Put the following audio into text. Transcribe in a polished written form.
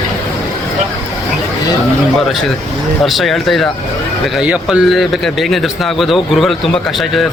ತುಂಬ ರಶ್ ಇದೆ. ಹರ್ಷ ಹೇಳ್ತಾ ಇದ್ದ, ಬೇಕಾ ಅಯ್ಯಪ್ಪಲ್ಲಿ ಬೇಕಾದ್ರೆ ಬೇಗನೆ ದರ್ಶನ ಆಗ್ಬೋದು, ಗುರುಗಳಲ್ಲಿ ತುಂಬ ಕಷ್ಟ ಆಯ್ತದೆ.